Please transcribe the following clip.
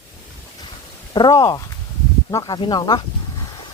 รอ เนาะค่ะพี่น้องเนาะ